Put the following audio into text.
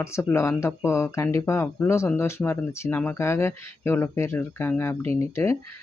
வாட்ஸ்அப்பில் வந்தப்போ கண்டிப்பாக அவ்வளோ சந்தோஷமாக இருந்துச்சு, நமக்காக இவ்வளோ பேர் இருக்காங்க அப்படின்ட்டு.